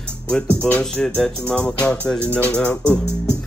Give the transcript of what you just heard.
With the bullshit that your mama calls, cause you know that I'm ooh.